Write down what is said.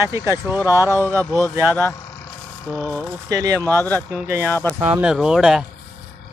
Traffic का शोर आ रहा होगा बहुत ज़्यादा, तो उसके लिए माजरत, क्योंकि यहाँ पर सामने रोड है।